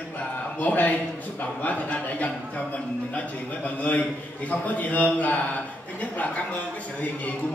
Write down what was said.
Là ông bố đây xúc động quá thì ra để dành cho mình nói chuyện với mọi người thì không có gì hơn là thứ nhất là cảm ơn cái sự hiện diện của.